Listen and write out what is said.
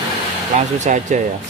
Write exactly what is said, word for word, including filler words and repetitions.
Langsung saja ya.